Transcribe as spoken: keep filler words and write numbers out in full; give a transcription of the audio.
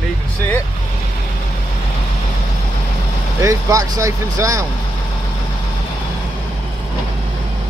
Even see it. It's back safe and sound.